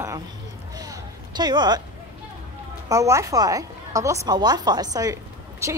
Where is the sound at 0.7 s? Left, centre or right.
Centre.